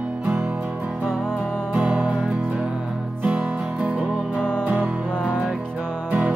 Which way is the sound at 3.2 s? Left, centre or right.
Right.